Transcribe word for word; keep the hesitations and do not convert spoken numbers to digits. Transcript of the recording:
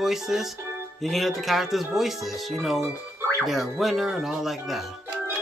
Voices. You can hear the characters' voices, you know, they're a winner and all like that.